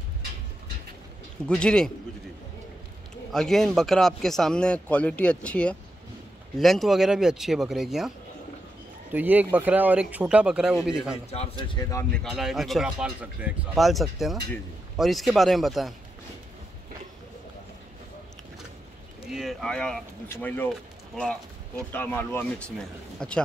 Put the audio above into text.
गुजरी। गुजरी। अगेन बकरा आपके सामने, क्वालिटी अच्छी है, लेंथ वगैरह भी अच्छी है बकरे की। हाँ, तो ये एक बकरा है और एक छोटा बकरा है, वो भी दिखा दो। 4 से 6 दांत निकाला है, बकरा पाल सकते हैं एक साथ। पाल सकते हैं ना? जी जी। और इसके बारे में बताएं। ये आया समझ लो थोड़ा कोटा मालवा मिक्स में है। अच्छा।